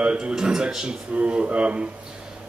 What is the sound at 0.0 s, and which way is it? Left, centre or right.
Speech, right.